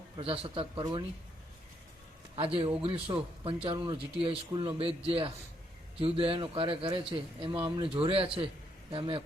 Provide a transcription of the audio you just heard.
પ્રજાસત્તાક પર્વની. આજે 1995નો જીટીઆઈ સ્કૂલનો બેચ જે આ જીવદયાનો કાર્ય કરે છે, એમાં અમને જોડ્યા છે કે અમે.